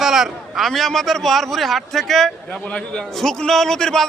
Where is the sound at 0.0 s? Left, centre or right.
Centre.